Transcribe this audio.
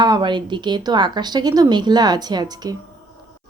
মামা বাড়ির দিকে। তো আকাশটা কিন্তু মেঘলা আছে আজকে।